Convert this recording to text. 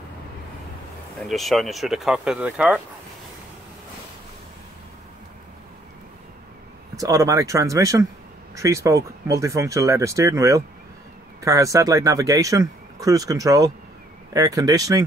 And just showing you through the cockpit of the car. It's automatic transmission, 3-spoke multifunctional leather steering wheel. Car has satellite navigation, cruise control, air conditioning.